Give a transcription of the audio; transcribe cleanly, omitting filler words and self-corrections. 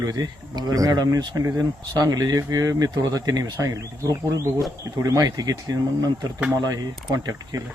होती. मग मॅडमनी सांगितले, सांगली एक मित्र होता, त्यांनी सांगितली होती. ग्रुपवर बघून मी थोडी माहिती घेतली, मग नंतर तुम्हाला हे कॉन्टॅक्ट केलं.